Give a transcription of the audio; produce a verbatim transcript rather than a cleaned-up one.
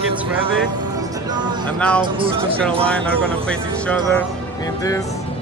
It's ready. And now Augusto and Caroline are gonna face each other in this.